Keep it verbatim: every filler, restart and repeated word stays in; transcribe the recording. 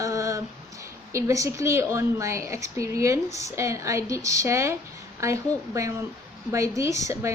Uh, it basically on my experience and I did share. I hope by by this by.